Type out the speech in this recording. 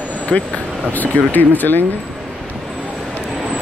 Quick, अब security में चलेंगे।